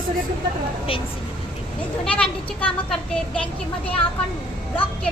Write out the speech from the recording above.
मी जुन्या भांडीची कामं करते. बँकेमध्ये अकाउंट ब्लॉक केलं.